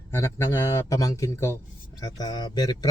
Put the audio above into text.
Anak ng pamangkin ko. At very proud.